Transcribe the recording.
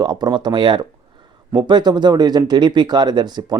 అప్రమత్తమయ్యారు. 39వ division TDP కార్యదర్శి.